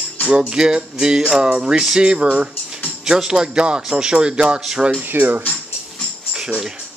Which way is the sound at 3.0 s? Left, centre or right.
Centre.